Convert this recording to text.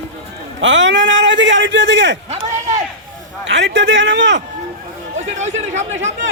না না, আর ওইদিকে, আরেকটু এদিকে, আরেকটু এদিকে নামো। সামনে সামনে।